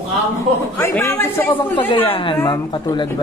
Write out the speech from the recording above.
May Ay, bawal sa gusto ka bang school yan, Albert. pagayahan, ma'am? Katulad ba?